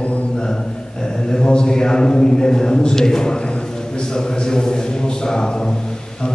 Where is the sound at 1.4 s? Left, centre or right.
Left.